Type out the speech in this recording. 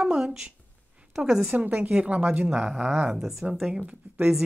Amante. Então, quer dizer, você não tem que reclamar de nada, você não tem que exigir.